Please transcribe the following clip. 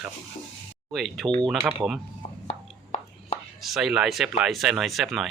ครับ ด้วยชูนะครับผม ใส่หลายแซ่บหลายใส่หน่อยแซ่บหน่อย